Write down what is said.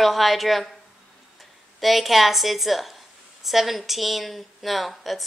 Hydra. They cast, it's a 17, no, that's